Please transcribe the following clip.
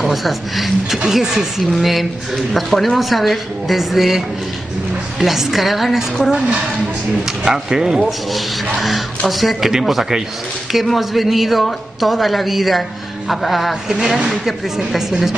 Cosas. Fíjese si nos ponemos a ver desde las caravanas Corona. Ah, ok. O sea, ¿Qué tiempos aquellos? Que hemos venido toda la vida generalmente a presentaciones.